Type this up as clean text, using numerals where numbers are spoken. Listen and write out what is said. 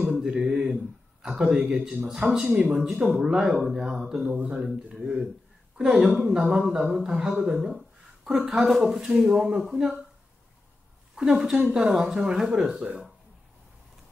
분들은 아까도 얘기했지만 삼심이 뭔지도 몰라요. 그냥 어떤 노보살님들은 그냥 연분 남함 하거든요. 그렇게 하다가 부처님이 오면 그냥 부처님 따라 왕생을 해버렸어요.